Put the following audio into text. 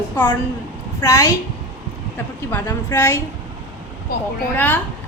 Corn fry, তারপর কি বাদাম ফ্রাই, পকোড়া।